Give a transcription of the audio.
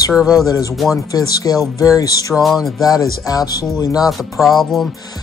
Servo that is 1/5 scale, very strong. That is absolutely not the problem.